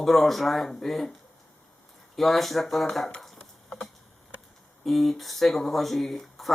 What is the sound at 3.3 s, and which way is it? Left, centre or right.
Patter, centre.